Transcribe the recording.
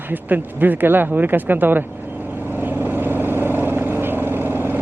ಇಷ್ಟು ಬೀಳ್ಕೆಲ್ಲ ಊರಿಗೆ ಕಸ್ಕೊಂತವ್ರೆ.